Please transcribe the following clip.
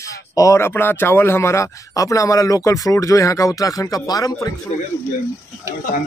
और अपना चावल हमारा अपना हमारा लोकल फ्रूट जो यहाँ का उत्तराखंड का पारंपरिक फ्रूट।